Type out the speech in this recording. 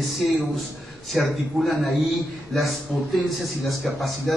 Deseos, se articulan ahí las potencias y las capacidades.